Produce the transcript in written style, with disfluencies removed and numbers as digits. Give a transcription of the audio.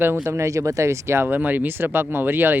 હું તમને આજે બતાવીશ કે આ અમારી મિશ્ર પાકમાં વરિયાળી.